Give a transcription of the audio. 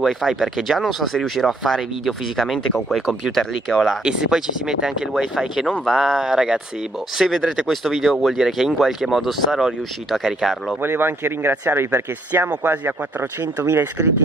wifi, perché già non so se riuscirò a fare video fisicamente con quel computer lì che ho là, e se poi ci si mette anche il wifi che non va, ragazzi, boh. Se vedrete questo video vuol dire che in qualche modo sarò riuscito a caricarlo. Volevo anche ringraziarvi perché siamo quasi a 400.000 iscritti.